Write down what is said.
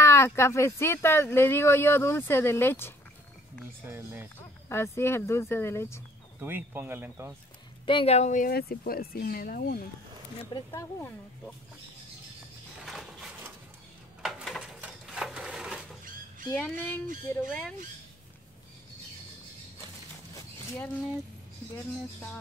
Cafecita, le digo yo dulce de leche. Dulce de leche. Así es el dulce de leche. Twist, póngale entonces. Tenga, voy a ver si me da uno. ¿Me prestas uno? Toca. Tienen, quiero ver. Viernes, sábado.